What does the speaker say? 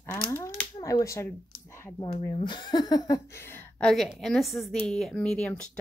I wish I had more room. Okay, and this is the medium to